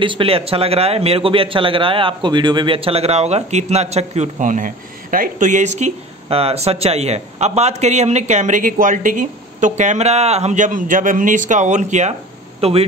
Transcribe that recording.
Display अच्छा लग रहा है, मेरे को भी अच्छा लग रहा है, आपको वीडियो में भी अच्छा लग रहा होगा कि इतना अच्छा क्यूट फ़ोन है, राइट। तो ये इसकी सच्चाई है। अब बात करिए हमने कैमरे की क्वालिटी की, तो कैमरा हम जब हमने इसका ऑन किया तो वीडियो।